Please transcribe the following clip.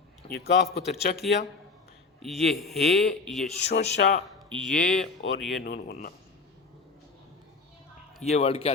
ये काफ को तिरछा किया, ये हे, ये शोशा, ये और ये नून गुन्ना। ये वर्ड क्या?